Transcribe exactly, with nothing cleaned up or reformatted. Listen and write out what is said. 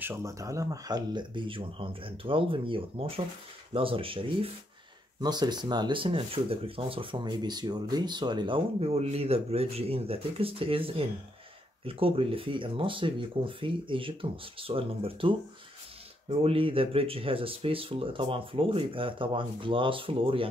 شاء الله تعالى مع حل page مية واتناشر، مية واتناشر، الأزهر الشريف. نص الاستماع، listen and choose the correct answer from A, B, C or D. السؤال الأول بيقول لي the bridge in the text is in، الكوبري اللي في النص بيكون في Egypt، مصر. السؤال number two بيقول لي the bridge has a space طبعا floor، يبقى طبعا glass floor يعني.